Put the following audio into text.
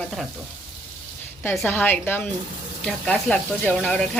राहतो. तसा हा एकदम झक्कास लागतो जेवणावर.